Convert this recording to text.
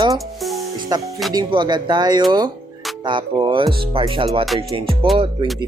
Stop feeding po agad tayo. Tapos, partial water change po, 20.